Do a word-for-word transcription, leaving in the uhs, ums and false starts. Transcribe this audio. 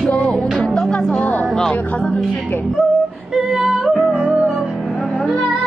이거 오늘 떠가서 어. 내가 가사 좀 쓸게.